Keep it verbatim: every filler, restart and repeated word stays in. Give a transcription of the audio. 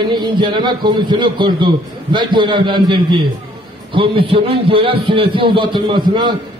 İnceleme Komisyonu kurdu ve görevlendirdi. Komisyonun görev süresi uzatılmasına